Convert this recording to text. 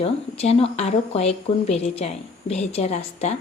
যেন আরও কয়েক গুণ বেড়ে যায়। ভেজা রাস্তা।